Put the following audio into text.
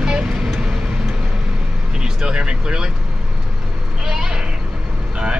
Can you still hear me clearly? Yes. All right.